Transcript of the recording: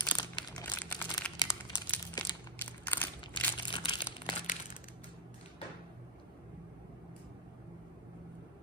(no speech)